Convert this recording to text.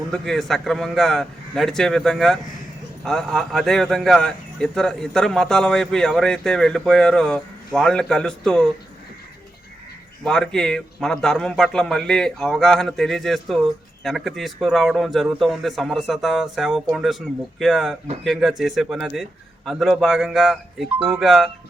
ముందుకి సక్రమంగా నడిచే విధంగా, అదేవిధంగా ఇతర ఇతర మతాల వైపు ఎవరైతే వెళ్ళిపోయారో వాళ్ళని కలుస్తూ వారికి మన ధర్మం పట్ల మళ్ళీ అవగాహన తెలియజేస్తూ వెనక్కి తీసుకురావడం జరుగుతూ ఉంది. సమరసత సేవా ఫౌండేషన్ ముఖ్యంగా చేసే పని అది. అందులో భాగంగా ఎక్కువగా.